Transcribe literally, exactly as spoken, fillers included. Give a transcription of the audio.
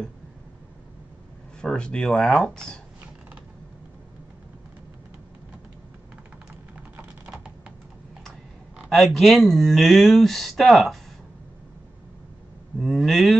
First deal out. Again, new stuff. New.